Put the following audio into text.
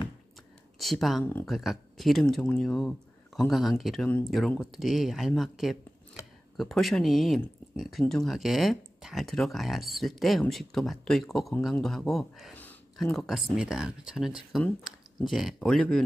지방, 그러니까 기름 종류, 건강한 기름 이런 것들이 알맞게 그 포션이 균등하게 잘 들어갔을 때 음식도 맛도 있고 건강도 하고 한 것 같습니다. 저는 지금 이제 올리브유.